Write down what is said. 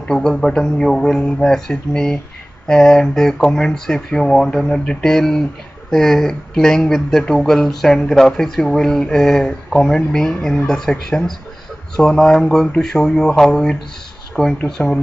Toggle button, you will message me and comments if you want in a detail playing with the toggles and graphics, you will comment me in the sections. So now I'm going to show you how it's going to simulate.